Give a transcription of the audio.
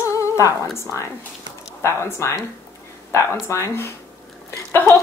That one's mine. That one's mine. That one's mine. The whole